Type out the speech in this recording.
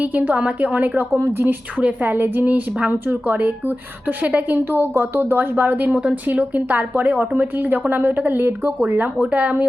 কিন্তু আমাকে অনেক রকম জিনিস ছুঁড়ে ফেলে, জিনিস ভাঙচুর করে একটু। তো সেটা কিন্তু গত 10-12 দিন মতন ছিল, কিন্তু তারপরে অটোমেটিকলি যখন আমি ওটাকে let go করলাম, ওটা আমি।